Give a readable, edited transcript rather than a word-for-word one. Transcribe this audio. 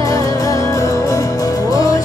Won't